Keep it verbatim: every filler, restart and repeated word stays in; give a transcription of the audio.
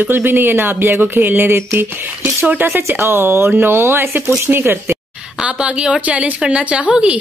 बिल्कुल भी नहीं अनाबिया को खेलने देती। ये छोटा सा, ओ नो, ऐसे पुश नहीं करते। आप आगे और चैलेंज करना चाहोगी?